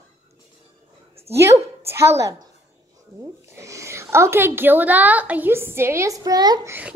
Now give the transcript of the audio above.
You tell him. Okay, Gilda, are you serious, bro?